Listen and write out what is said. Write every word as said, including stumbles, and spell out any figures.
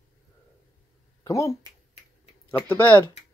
Come on. Up to bed.